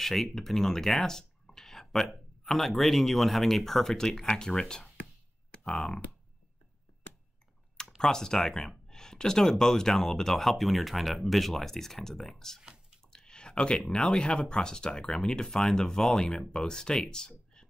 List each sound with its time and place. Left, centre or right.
0.0 s speech: centre
8.0 s speech: centre